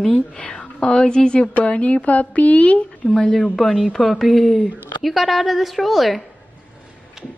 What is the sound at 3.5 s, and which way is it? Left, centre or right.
A woman's voice, centre.